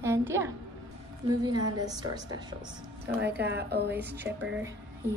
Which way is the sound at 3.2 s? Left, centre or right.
Right.